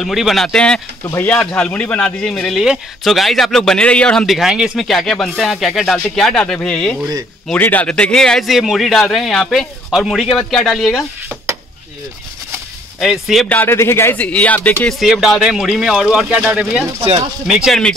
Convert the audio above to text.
झालमुड़ी बनाते हैं, तो भैया आप झालमुड़ी बना दीजिए मेरे लिए। सो गाइज आप लोग बने रहिए और हम दिखाएंगे इसमें क्या क्या बनते हैं, क्या क्या डालते हैं। क्या डाल रहे हैं भैया? ये मुढ़ी डाल रहे हैं। देखिए गाइज ये मुढ़ी डाल रहे हैं यहाँ पे। और मुढ़ी के बाद क्या डालिएगा? सेब डाल रहे हैं। देखिए गाइज ये आप देखिए सेब डाल रहे हैं मुढ़ी में। और क्या डाल रहे हैं भैया? मिक्सचर।